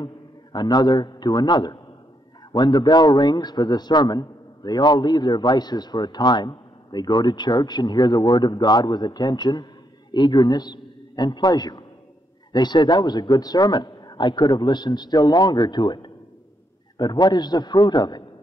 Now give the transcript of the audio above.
Another to another. When the bell rings for the sermon, they all leave their vices for a time. They go to church and hear the Word of God with attention, eagerness, and pleasure. They say, that was a good sermon. I could have listened still longer to it. But what is the fruit of it?